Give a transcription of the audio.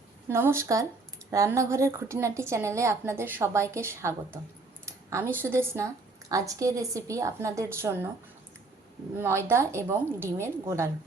নমস্কার, রান্নাঘরের খুঁটিনাটি চ্যানেলে আপনাদের সবাইকে স্বাগত। আমি সুদেষ্ণা। আজকের রেসিপি আপনাদের জন্য ময়দা এবং ডিমের গোলা রুটি।